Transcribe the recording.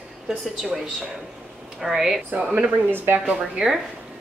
the situation. All right, so I'm gonna bring these back over here.